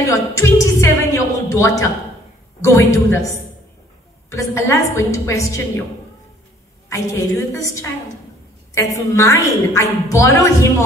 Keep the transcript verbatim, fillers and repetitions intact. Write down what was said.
Your twenty-seven-year-old daughter, go and do this. Because Allah is going to question you. I gave you this child. That's mine. I borrowed him.